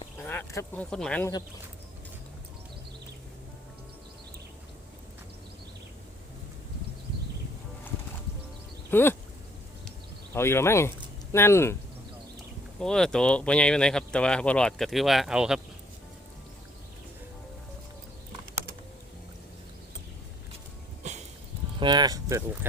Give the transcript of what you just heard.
ครับมันคนหมานครับ ฮึ เอาอีกแล้วมั้งนั่น โอ้ยตัวบ่ใหญ่ไปไหนใดครับ แต่ว่าบ่รอดก็ถือว่าเอาครับ เกิดครับ